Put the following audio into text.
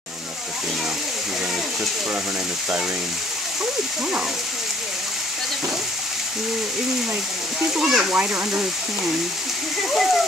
That's the female. His name is Christopher, her name is Cyrene. How do you tell? Is he like, he's a little bit wider under his chin.